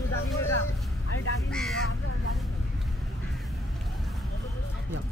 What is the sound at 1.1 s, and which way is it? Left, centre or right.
Vehicle, left.